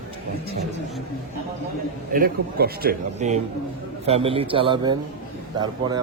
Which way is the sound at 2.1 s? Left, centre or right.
Right.